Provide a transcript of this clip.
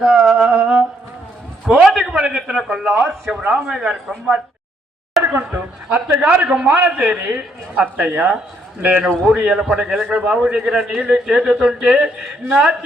కోటికి పడిగెత్తిన కొల్లా శివరామయ్య గారి కుమార్తె ఆడుకుంటూ అత్తగారి గుమ్మాన చేరి, అత్తయ్య నేను ఊరి ఎలపడ గెలకల బాబు దగ్గర నీళ్లు చేదుతుంటే నా